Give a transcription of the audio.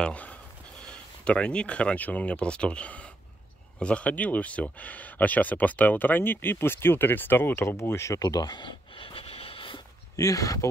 Тройник. Раньше он у меня просто заходил и все. А сейчас я поставил тройник и пустил 32-ю трубу еще туда. И